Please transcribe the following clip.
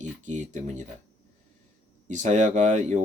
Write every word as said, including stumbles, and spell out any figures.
있기 때문이다. 이사야가.